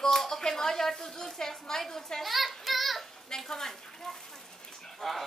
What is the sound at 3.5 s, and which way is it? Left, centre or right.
A woman's voice, centre.